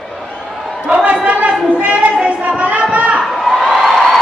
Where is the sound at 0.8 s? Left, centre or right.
Right.